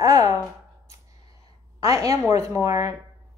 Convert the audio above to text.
Oh, I am worth more.